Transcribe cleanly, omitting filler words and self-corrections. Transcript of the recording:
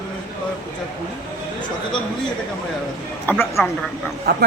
প্রচার করি, সচেতন হলেই এটাকে আমরা এড়াতে পারব। আপনার নামটা? আপনার।